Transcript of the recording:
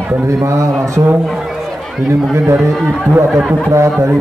Penerima langsung ini mungkin dari ibu atau putra dari.